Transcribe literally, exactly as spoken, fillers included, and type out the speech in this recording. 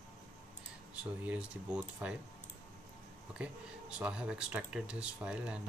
So here is the both file. Okay, so I have extracted this file and